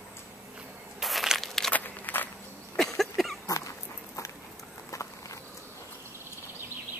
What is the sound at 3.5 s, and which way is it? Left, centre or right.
Dog, left.